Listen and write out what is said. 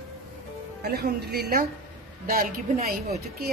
अल्हम्दुलिल्लाह दाल की भुनाई हो चुकी है।